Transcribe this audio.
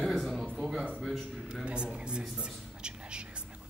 Nevezano od toga već pripremalo ministarstvo. Znači ne 6, nego.